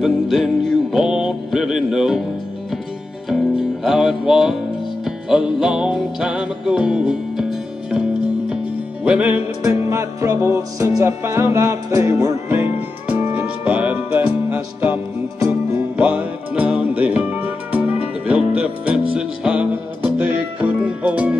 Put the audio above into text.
And then you won't really know how it was a long time ago. Women have been my trouble since I found out they weren't me. In spite of that, I stopped and took a wife now and then. They built their fences high, but they couldn't hold.